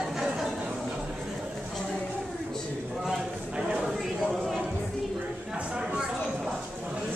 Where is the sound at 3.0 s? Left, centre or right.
Centre.